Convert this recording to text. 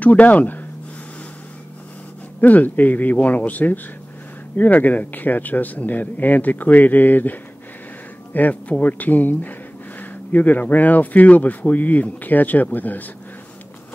Two down. This is AV-106. You're not going to catch us in that antiquated F-14. You're going to run out of fuel before you even catch up with us.